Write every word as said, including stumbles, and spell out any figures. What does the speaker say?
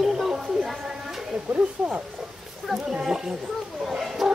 これさ、